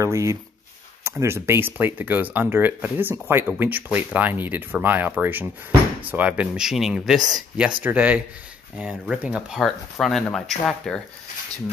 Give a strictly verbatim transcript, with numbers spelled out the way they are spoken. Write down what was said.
Lead. And there's a base plate that goes under it, but it isn't quite a winch plate that I needed for my operation. So I've been machining this yesterday and ripping apart the front end of my tractor to